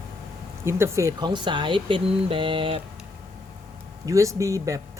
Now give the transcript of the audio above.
Interface ของสายเป็นแบบ USB แบบ